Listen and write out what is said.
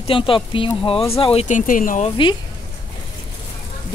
Tem um topinho rosa, 89.